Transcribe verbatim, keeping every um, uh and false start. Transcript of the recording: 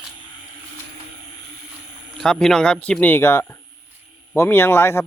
ครับพี่น้องครับคลิปนี้ก็ บ่มีหยังหลายครับ